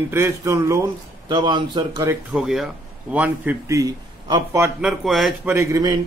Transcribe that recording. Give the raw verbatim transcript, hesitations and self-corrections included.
Interest on loan, तब answer correct हो गया एक सौ पचास। अब पार्टनर को as per agreement.